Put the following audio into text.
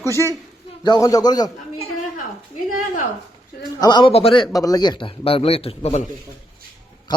খুশি? যাও, ওখান যাও, ঘরে যাও। আমার বাবারে, বাবার লাগি একটা, বাবার লাগি একটা, বাবা।